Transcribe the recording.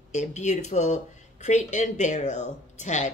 A beautiful Crate and Barrel type.